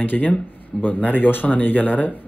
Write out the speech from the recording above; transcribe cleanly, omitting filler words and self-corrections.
Keyin bu narigi oshxonani egalari.